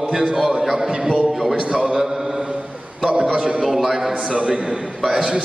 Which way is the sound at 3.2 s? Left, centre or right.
Right.